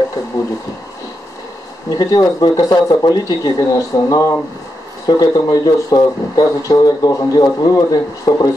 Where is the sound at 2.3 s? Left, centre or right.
Left.